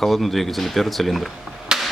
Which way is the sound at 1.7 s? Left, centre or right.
Centre.